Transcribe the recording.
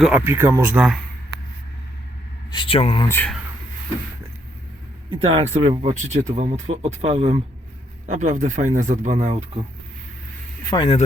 Apika można ściągnąć. I tak sobie popatrzycie, to wam otwarłem. Naprawdę fajne, zadbane autko. I fajne.